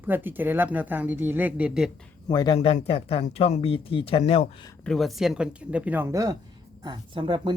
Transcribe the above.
เพื่อที่จะได้รับแนวทางดีๆ เลขเด็ดๆหวยดัง ๆ จากทางช่อง BT Channel หรือว่าเซียนขอนแก่นเด้อพี่น้องเด้อ สำหรับมื้อ